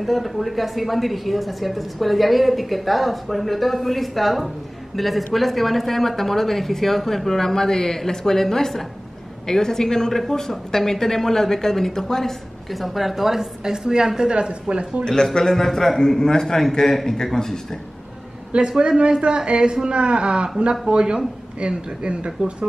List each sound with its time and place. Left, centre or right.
0.0 s a woman's voice: centre
12.7 s a woman's voice: centre; by 14.3 s right
14.3 s speech: right
15.0 s a woman's voice: centre
18.8 s speech: right